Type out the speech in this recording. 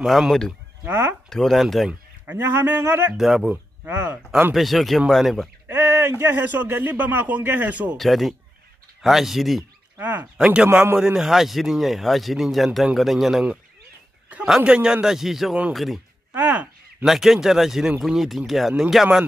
Mahamudu. Ha? Torantan. A ɲa hame ŋa de. Dabo. An peso ken bane ba. Nke heso gelli Bamako nke heso. Tadi. Hasidi. An ke Mahamudu ni hasidi ɲa yi, hasidi njantan ga da ɲaana ŋa. An ke ɲanda Sisoko n xiri. Na ken cara sirin kuɲi tinke ha, ninke aman.